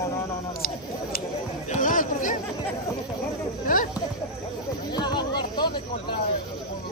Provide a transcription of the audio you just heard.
No. ¿Por qué?